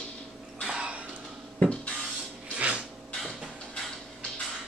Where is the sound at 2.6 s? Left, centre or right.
Right.